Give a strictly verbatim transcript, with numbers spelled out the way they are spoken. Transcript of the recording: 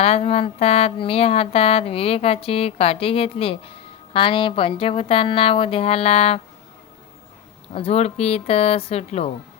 महाराज म्हणतात, मी हातात विवेकाची काठी घेतली आणि पंचभूतांना व देहाला झोडपीत सुटलो.